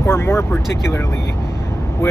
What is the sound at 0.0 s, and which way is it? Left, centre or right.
Speech, left.